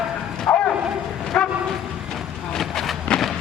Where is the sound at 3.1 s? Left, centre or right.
Left.